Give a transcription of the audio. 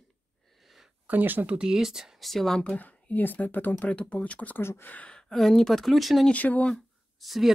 Конечно, тут есть все лампы. Единственное, потом про эту полочку расскажу. Не подключено ничего. Свет.